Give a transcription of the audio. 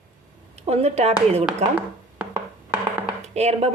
ഒന്ന് ടാപ്പ് ചെയ്ത് കൊടുക്കാം. എയർ.